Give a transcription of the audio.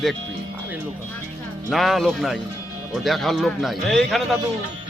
দেখবি। না, লোক নাই, ও দেখার লোক নাই। এইখানে দাদু।